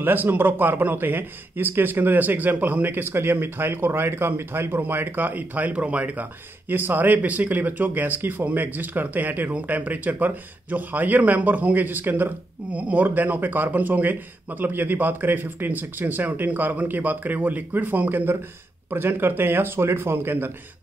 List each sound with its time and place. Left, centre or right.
0.0 s a man's voice: right